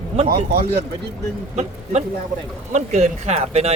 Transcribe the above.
ขอเลื่อนไปนิดนึง มัน ติดธุระบ่ได้บ่ มันเกินคาดไปหน่อย